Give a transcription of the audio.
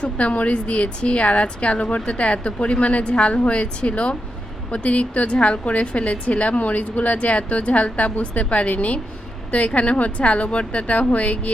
শুকনা মরিচ দিয়েছি। আর আজকে আলু ভর্তাটা এত পরিমাণে ঝাল হয়েছিল, অতিরিক্ত ঝাল করে ফেলেছিলাম, মরিচগুলো যে এত ঝাল তা বুঝতে পারিনি। তো এখানে হচ্ছে আলু ভর্তাটা হয়ে গিয়ে।